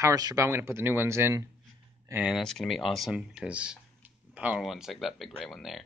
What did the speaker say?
Power strip out. I'm going to put the new ones in, and that's going to be awesome because the power one's like that big gray one there.